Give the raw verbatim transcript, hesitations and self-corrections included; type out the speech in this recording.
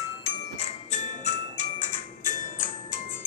(no speech)